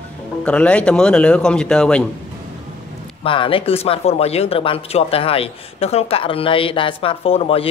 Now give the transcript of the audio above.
ក្រឡេកទៅមើលនៅលើកុំព្យូទ័រវិញបាទនេះគឺ smartphone របស់យើងត្រូវបានភ្ជាប់ទៅហើយនៅក្នុងករណីដែល smartphone របស់។